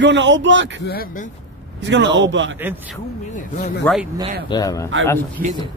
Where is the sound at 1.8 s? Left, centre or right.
Right.